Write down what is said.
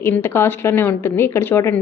ఇంత కాస్ట్లోనే ఉంటుంది. ఇక్కడ చూడండి.